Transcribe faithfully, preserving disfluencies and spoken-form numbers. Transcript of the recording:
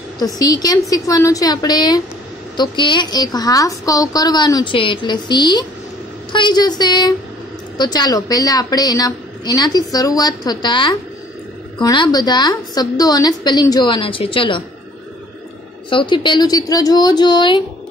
તો સી કેમ શીખવાનું છે આપણે? તો કે એક હાફ કર્વ કરવાનું છે એટલે સી થઈ જશે. તો ચાલો, પહેલા આપણે એના એનાથી શરૂઆત થતા ઘણા બધા શબ્દો અને સ્પેલિંગ જોવાના છે. ચલો, સૌથી પહેલું ચિત્ર જોવો જોઈએ.